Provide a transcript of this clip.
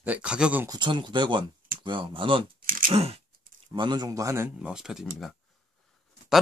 네, 가격은 9,900원이고요. 10,000원 정도 하는 마우스패드입니다.